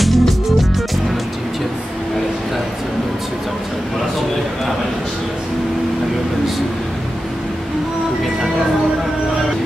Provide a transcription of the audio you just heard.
我们今天在这边吃早餐，是它原本是路边摊。